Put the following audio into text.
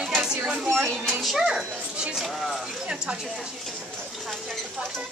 You guys see one more? Sure. You can't touch it because she's in contact with.